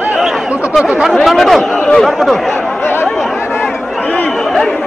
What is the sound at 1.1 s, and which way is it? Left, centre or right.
Chatter, centre.